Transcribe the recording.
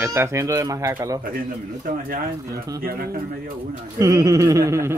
Está haciendo demasiada calor. Está haciendo minutos demasiado, y Blanca no me dio una. Sí.